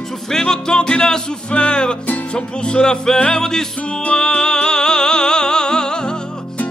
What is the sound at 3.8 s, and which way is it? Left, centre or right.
Music, left.